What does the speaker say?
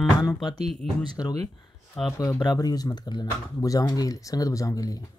समानुपाती यूज करोगे आप, बराबर यूज मत कर लेना भुजाओं के, संगत भुजाओं के लिए।